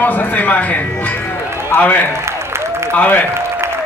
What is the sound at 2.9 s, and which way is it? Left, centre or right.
Speech, left.